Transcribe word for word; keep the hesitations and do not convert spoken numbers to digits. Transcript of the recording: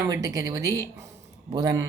வீட்டுக்கு அதிபதி புதன்.